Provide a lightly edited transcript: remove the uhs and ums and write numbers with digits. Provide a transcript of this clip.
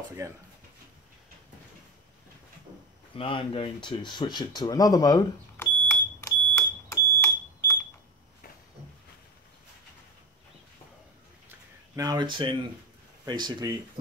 Off again. Now I'm going to switch it to another mode. Now it's in basically